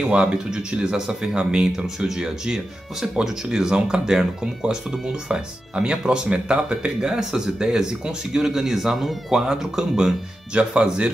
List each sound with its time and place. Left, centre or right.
0.0 s speech: right; by 9.4 s centre
9.5 s speech: centre
10.5 s speech: right